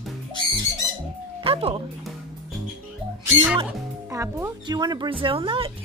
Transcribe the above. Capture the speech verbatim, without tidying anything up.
Apple. Do you want apple? Do you want a Brazil nut?